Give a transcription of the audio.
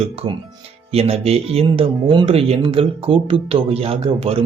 இருக்கும். எனவே இந்த மூன்று எண்கள் கூட்டுத்தொகையாக வரும்.